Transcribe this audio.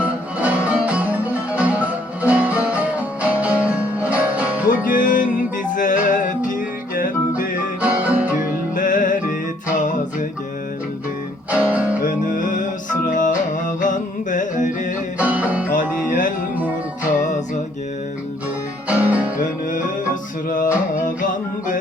Bugün bize pir geldi, gülleri taze geldi. Önü sıra gamberi, Ali el Murtaza geldi. Önü sıra.